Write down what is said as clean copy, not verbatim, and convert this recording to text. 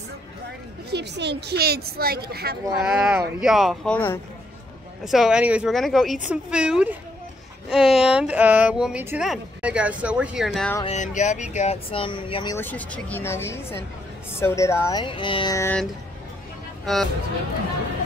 I keep seeing kids like have. Wow, y'all, hold on. So anyways, we're gonna go eat some food, and we'll meet you then. Hey guys, so we're here now, and Gabby got some yummylicious chicky nuggies, and so did I, and.